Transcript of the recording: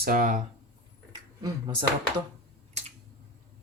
Masarap to.